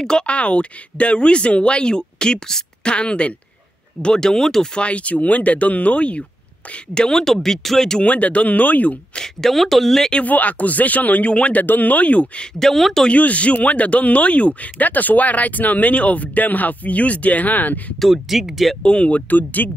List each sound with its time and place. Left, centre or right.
0.3 s speech: left; by 4.6 s centre
4.7 s speech: left
6.9 s speech: centre
8.0 s speech: left
9.1 s speech: centre
10.2 s speech: left
11.6 s speech: left
12.5 s speech: centre
13.1 s speech: left
17.9 s speech: centre
18.8 s speech: left